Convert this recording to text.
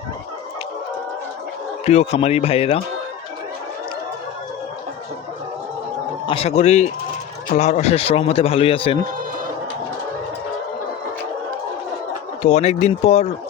প্রিয় খামারি ভাইয়েরা, আশা করি আল্লাহর অশেষ রহমতে ভালোই আছেন। তো অনেক দিন পর।